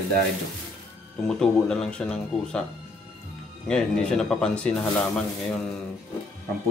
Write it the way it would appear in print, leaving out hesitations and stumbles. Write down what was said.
Died. Tumutubo na lang siya ng kusa. Ngayon, hindi siya napapansin na halaman. Ngayon,